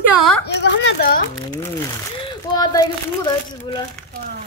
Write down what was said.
이거 하나 더. 와, 나 이거 중고 나올 줄 몰라. 와.